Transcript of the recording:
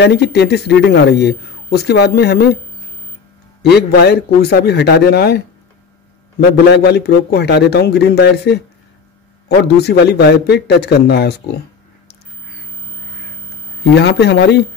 यानी कि 33 रीडिंग आ रही है। उसके बाद में हमें एक वायर कोई सा भी हटा देना है। मैं ब्लैक वाली प्रोब को हटा देता हूँ ग्रीन वायर से और दूसरी वाली वायर पे टच करना है उसको। यहाँ पे हमारी